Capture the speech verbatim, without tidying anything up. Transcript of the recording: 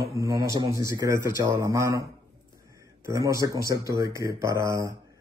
No nos hemos ni siquiera estrechado la mano. Tenemos ese concepto de que para